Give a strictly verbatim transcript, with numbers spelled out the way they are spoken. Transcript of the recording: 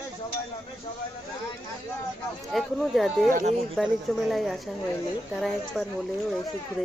এখনও যাদের এই বাণিজ্য মেলায় আসা হয়নি, তারা একবার হলেও এসে ঘুরে।